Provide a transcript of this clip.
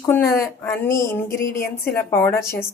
అన్ని ఇంగ్రీడియంట్స్ ఇలా పౌడర్.